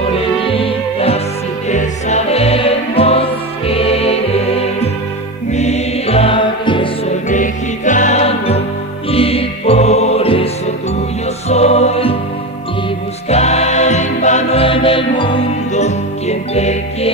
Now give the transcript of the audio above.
Morenita, si te sabemos querer. Mira que soy mexicano y por eso tuyo soy. Y busca en vano en el mundo quien te quiera.